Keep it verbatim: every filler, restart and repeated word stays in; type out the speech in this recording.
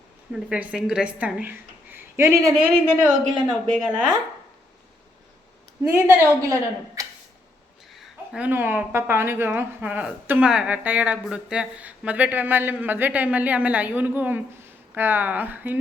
ನೋಡಿ ಫ್ರೆಂಡ್ಸ್, ಹೆಂಗೆ ರೆಸ್ತಾನೆ. ಇವನಿಂದ ಇವನಿಂದನೇ ಹೋಗಿಲ್ಲ ನಾವು ಬೇಗಲ್ಲ, ನಿನ್ನಿಂದನೇ ಹೋಗಿಲ್ಲ ನಾನು. ಅವನು ಪಾಪ, ಅವನಿಗೂ ತುಂಬ ಟಯರ್ಡ್ ಆಗಿಬಿಡುತ್ತೆ ಮದುವೆ ಟೈಮಲ್ಲಿ ಮದುವೆ ಟೈಮಲ್ಲಿ. ಆಮೇಲೆ ಇವನಿಗೂ.